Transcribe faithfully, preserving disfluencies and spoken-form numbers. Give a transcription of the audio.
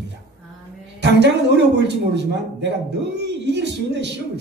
당장은 어려워 보일지 모르지만 내가 능히 이길 수 있는 시험을.